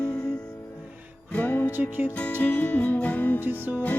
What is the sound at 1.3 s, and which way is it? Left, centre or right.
Music, left.